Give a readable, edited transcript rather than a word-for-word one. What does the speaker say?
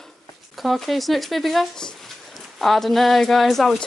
Car case next maybe, guys? I don't know, guys. I would.